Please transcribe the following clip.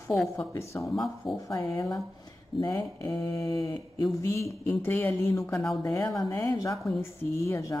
Fofa, pessoal, uma fofa ela, né? Eu vi, entrei ali no canal dela, né? Já conhecia, já.